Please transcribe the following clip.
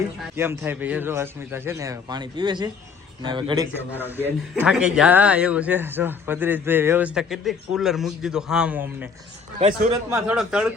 કેમ થાય ભાઈ? જો અસ્મિતા છે ને પાણી પીવે છે ને હવે ઘડીક થાકી જા એવું છે. જો ભદ્રેશભાઈ વ્યવસ્થા કરી દી, કુલર મૂકી દીધું હામ અમને. ભાઈ, સુરતમાં થોડોક તડકો.